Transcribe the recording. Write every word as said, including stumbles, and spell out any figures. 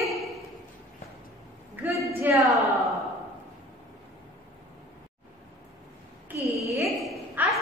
Good job. Kids,